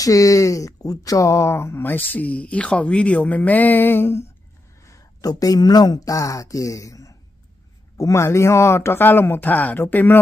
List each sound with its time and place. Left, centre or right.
0.0 s speech: left
4.8 s speech: left